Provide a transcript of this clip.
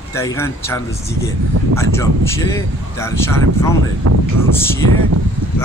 دقیقا چند روز دیگه انجام می‌شه در شهر پران روسیه.